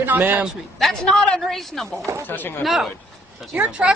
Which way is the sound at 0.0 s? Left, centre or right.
Right.